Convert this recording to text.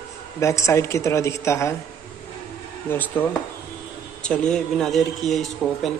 Back side की तरह दिखता है दोस्तों। चलिए बिना देर किए इसको ओपन।